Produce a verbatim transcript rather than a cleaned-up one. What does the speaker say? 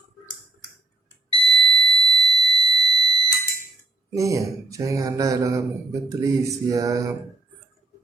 นี่ใช้งานได้แล้วครับแบตเตอรี่เสียครับ